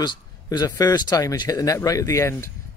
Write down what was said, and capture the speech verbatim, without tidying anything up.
Was, it was her first time and she hit the net right at the end.